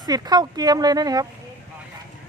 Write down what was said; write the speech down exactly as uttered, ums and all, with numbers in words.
สิทธิ์เข้าเกมเลยนะนี่ครับ